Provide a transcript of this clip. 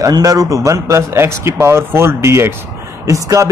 Under root 1 plus x की power 4 dx। इसका।